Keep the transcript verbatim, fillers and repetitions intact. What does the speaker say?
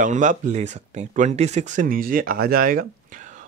Round में आप ले सकते हैं। छब्बीस से नीचे आ जाएगा।